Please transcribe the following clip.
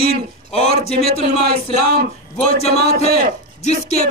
और जमीयत उलमा इस्लाम वो जमात है जिसके।